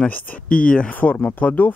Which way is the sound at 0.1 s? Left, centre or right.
Left.